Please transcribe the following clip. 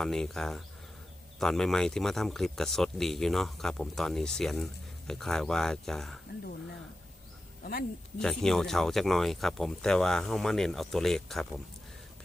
อนนี้ค่ะ ตอนใหม่ๆที่มาทำคลิปก็สดดีอยู่เนาะครับผมตอนนี้เสียนคล้ายๆว่าจะ มันโดนแล้ว ประมาณ จะเหี่ยวเฉาจักหน่อยครับผมแต่ว่าเฮามาเน้นเอาตัวเลขครับผม